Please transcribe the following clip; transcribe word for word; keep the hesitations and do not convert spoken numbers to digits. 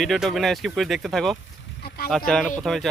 ভিডিওটা বিনা স্কিপ করে দেখতে থাকো। আর চ্যানেলে প্রথমে।